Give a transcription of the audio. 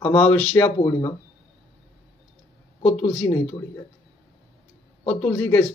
अमावस्या पूर्णिमा को तुलसी नहीं तोड़ी जाती और तुलसी का।